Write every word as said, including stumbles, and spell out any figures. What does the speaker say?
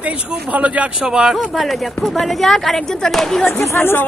খুব ভালো যাক সবার। খুব ভালো যাক, খুব ভালো যাক। আর একজন তো রেডি হচ্ছে।